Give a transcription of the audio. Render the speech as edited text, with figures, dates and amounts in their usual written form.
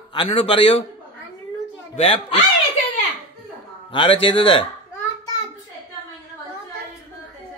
അനു പറയൂ. ആരാ ചെയ്തത്?